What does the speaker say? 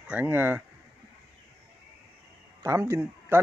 Khoảng 8 9.